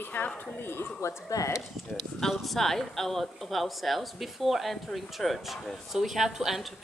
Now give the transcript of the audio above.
We have to leave what's bad outside of ourselves before entering church. So we have to enter.